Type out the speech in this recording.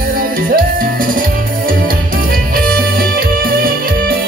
Dice.